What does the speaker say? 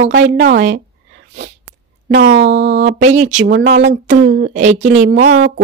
nqaij noj no, peb yeej tsis muaj noj leej twg es cia li muab kuv